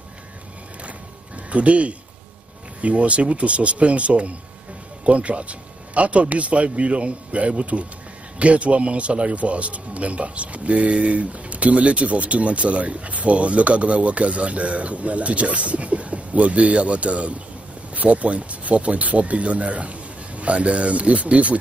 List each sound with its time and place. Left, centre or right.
1.5 s speech: right